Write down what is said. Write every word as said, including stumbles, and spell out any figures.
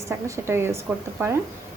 থাকলে সেটা ইউজ করতে পারেন।